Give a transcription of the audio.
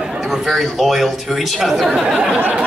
They were very loyal to each other.